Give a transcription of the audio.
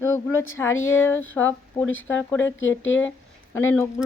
তো ওগুলো ছাড়িয়ে সব পরিষ্কার করে কেটে, মানে নখগুলো।